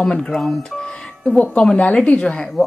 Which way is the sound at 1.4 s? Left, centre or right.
Left.